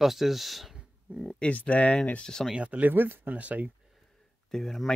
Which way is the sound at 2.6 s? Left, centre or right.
Right.